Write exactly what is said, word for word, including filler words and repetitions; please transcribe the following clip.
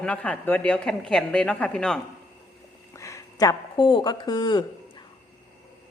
เนาะค่ะ ตัวเดียวแข็งๆเลยเนาะค่ะพี่น้อง จับคู่ก็คือ